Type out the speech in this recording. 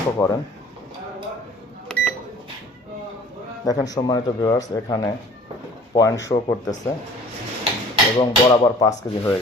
করেন। দেখেন সম্মানিত ভিউয়ার্স, এখানে পয়েন্ট শো করতেছে এবং বরাবর 5 কেজি হয়ে।